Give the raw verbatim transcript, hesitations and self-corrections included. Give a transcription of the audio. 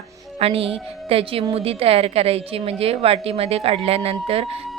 आणि त्याची मुदी तयार करायची, म्हणजे वाटीमध्ये काढल्यानंतर.